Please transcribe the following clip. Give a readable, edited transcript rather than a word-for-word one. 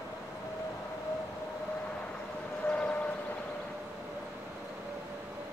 (no speech)